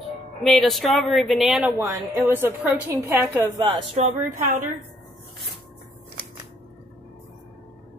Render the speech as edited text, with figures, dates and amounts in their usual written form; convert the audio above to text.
Made a strawberry banana one. It was a protein pack of strawberry powder.